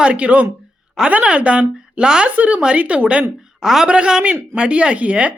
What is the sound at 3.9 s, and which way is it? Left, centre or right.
A man's voice, right.